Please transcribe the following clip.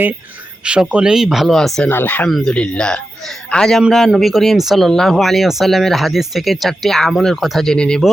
সকলেই ভালো আছেন, আলহামদুলিল্লাহ। আজ আমরা নবী করিম সাল্লাল্লাহু আলাইহি ওয়াসাল্লামের হাদিস থেকে চারটি আমলের কথা জেনে নেব।